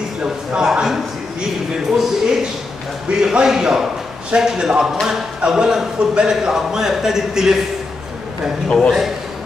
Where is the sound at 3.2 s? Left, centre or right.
Centre.